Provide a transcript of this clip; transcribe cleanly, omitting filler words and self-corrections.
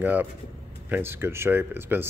Up, paint's in good shape. It's been